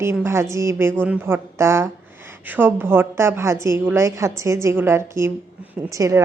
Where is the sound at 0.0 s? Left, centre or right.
Centre.